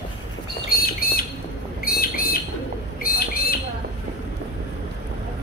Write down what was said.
(no speech)